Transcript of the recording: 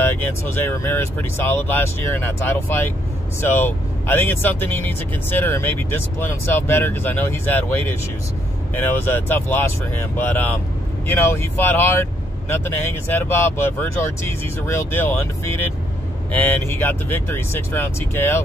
Against Jose Ramirez, pretty solid last year in that title fight. So I think it's something he needs to consider and maybe discipline himself better, because I know he's had weight issues and it was a tough loss for him. But, you know, he fought hard. Nothing to hang his head about. But Vergil Ortiz, he's a real deal, undefeated. And he got the victory, 6th round TKO.